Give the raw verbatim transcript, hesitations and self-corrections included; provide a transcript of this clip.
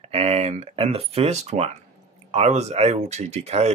And in the first one, I was able to decode.